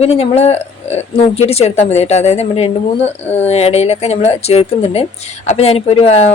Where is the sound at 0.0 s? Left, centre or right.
Left.